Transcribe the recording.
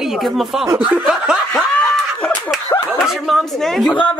You give them a follow. What was your mom's name? You have